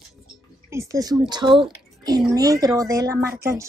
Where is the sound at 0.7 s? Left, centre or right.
Centre.